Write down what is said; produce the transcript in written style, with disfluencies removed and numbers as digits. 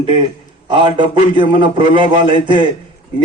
అంటే ఆ డబ్బులకి ఏమైనా ప్రలోభాలు అయితే.